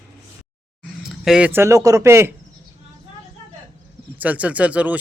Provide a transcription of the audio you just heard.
हे चल लवकर रुपये, चल चल चल चल.